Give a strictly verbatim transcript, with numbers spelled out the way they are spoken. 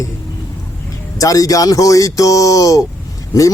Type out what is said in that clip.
জারি গান হইতো।